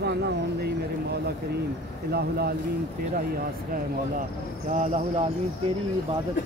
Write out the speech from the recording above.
نہ ہون دئیں میرے مولا کریم۔ الٰہ العالمین، تیرا ہی آسرا ہے مولا۔ یا الٰہ العالمین، تیری عبادت۔